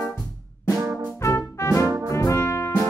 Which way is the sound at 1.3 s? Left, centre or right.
Left.